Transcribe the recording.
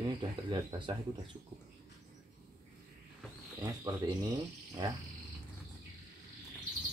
Ini udah terlihat basah, itu udah cukup. Ini seperti ini ya.